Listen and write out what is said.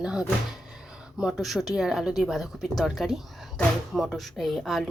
হবে মটরশুঁটি আর আলু দিয়ে বাঁধাকপির তরকারি। তাই এই আলু।